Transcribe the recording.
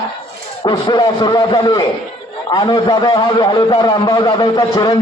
कुस्तीला सुरुवात झाली. अनुज जाधव हा विहाळीचा रामभाऊ जाधवचा चिरंजीव.